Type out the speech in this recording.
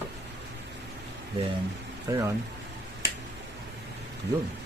Then, turn on. Yun.